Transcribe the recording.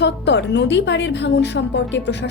সত্বর নদী পাড়ের ভাঙন সম্পর্কে প্রশাসন।